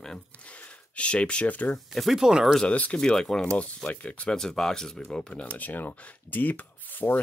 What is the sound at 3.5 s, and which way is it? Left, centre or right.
Speech, left.